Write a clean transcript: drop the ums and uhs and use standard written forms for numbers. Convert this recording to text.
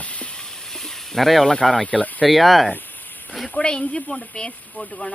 நிறையாவெல்லாம் காரம் வைக்கல, சரியா? இது கூட இஞ்சி பூண்டு பேஸ்ட் போட்டுக்கணும்.